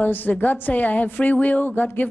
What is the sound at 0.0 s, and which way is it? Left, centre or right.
A woman's voice, left.